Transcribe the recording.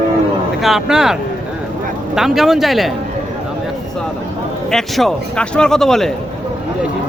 কাকা, আপনার দাম কেমন চাইলেন? 100। কাস্টমার কত বলে?